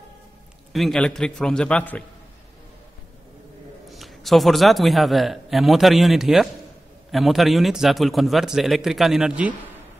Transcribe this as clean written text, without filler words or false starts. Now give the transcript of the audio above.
Electric from the battery. So for that we have a motor unit here, a motor unit that will convert the electrical energy.